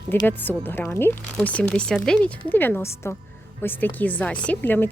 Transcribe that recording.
900 грамів по 79,90. Ось такий засіб для миття.